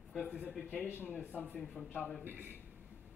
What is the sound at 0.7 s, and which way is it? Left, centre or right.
Speech, left.